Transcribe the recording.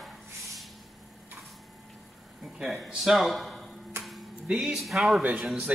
Okay, so these PowerVisions,